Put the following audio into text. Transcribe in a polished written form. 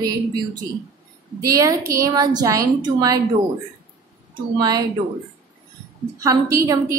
Great beauty. There came a giant to my door, to my door. Humpty Dumpty.